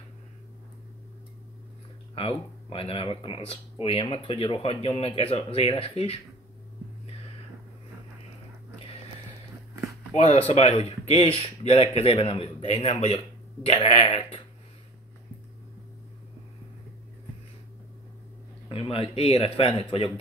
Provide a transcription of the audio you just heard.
Au, majdnem elvágtam az ujjamat, hogy rohadjon meg ez az éles kés. Van az a szabály, hogy kés, gyerek kezében nem vagyok, de én nem vagyok gyerek. Én már egy érett felnőtt vagyok.